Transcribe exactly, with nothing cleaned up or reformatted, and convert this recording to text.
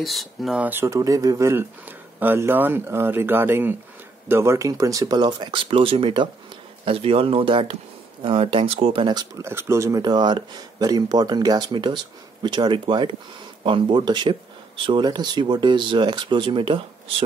Now, so today we will uh, learn uh, regarding the working principle of explosimeter. As we all know that uh, tank scope and exp explosimeter are very important gas meters which are required on board the ship. So let us see what is uh, explosimeter. So